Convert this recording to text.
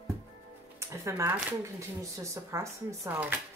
If the masculine continues to suppress himself,